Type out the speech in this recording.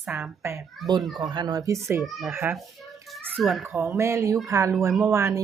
38 บนของฮานอยพิเศษนะคะ ส่วนของแม่ลิ้วพารวยเมื่อวานนี้